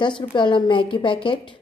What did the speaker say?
10 रुपये वाला Maggi packet.